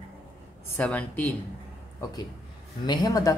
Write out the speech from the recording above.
17. Okay. මෙහෙම.